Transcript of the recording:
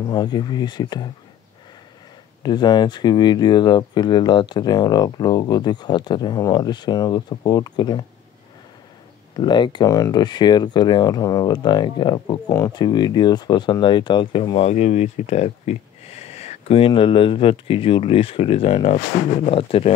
हम आगे भी इसी टाइप के डिज़ाइंस की वीडियोस आपके लिए लाते रहें और आप लोगों को दिखाते रहें। हमारे चैनल को सपोर्ट करें, लाइक, कमेंट और शेयर करें और हमें बताएं कि आपको कौन सी वीडियोस पसंद आई, ताकि हम आगे भी इसी टाइप की क्वीन एलिज़ाबेथ की ज्वेलरीज के डिज़ाइन आपके लिए लाते रहें।